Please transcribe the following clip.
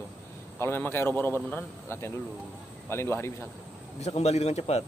Kalau memang kayak robot-robot beneran, latihan dulu. Paling 2 hari bisa. Bisa kembali dengan cepat.